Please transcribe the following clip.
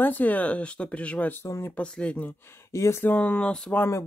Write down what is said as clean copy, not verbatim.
Знаете, что переживает? Что он не последний. И если он с вами